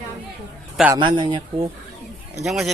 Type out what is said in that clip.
Tama na niya ku. Anyang.